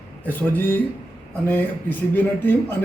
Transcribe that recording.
SOG અને પીસીબીની team અને